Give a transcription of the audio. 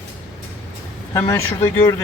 Hemen şurada gördüğünüz.